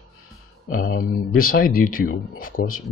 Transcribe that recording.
Beside YouTube, of course.